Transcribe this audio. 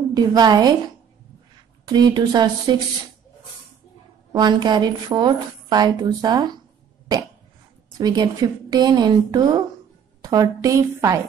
Divide 3 2s are 6, 1 carried 4, 5 2s are 10. So we get 15 into 35.